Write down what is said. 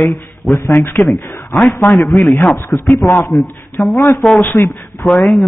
With thanksgiving. I find it really helps because people often tell me, well, I fall asleep praying.